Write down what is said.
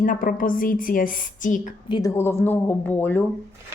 Пропозиція стік від головного болю.